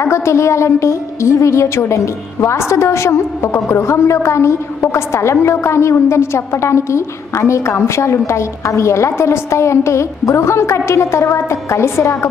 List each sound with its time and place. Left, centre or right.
0.0 s a woman's voice: left